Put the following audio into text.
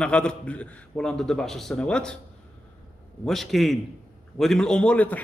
غادرت هولندا دابا 10 سنوات، واش كاين؟ وهذه من الأمور اللي.